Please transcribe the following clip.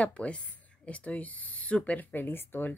Pues estoy súper feliz todo el